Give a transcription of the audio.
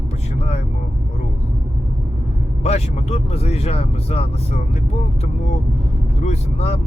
Починаємо рух. Бачимо, тут ми заїжджаємо за населений пункт, тому, друзі, нам